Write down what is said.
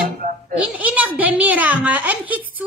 Ini-aɣ-d a Mira, amek i